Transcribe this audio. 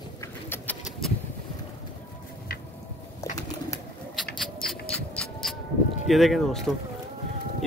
ये देखें दोस्तों।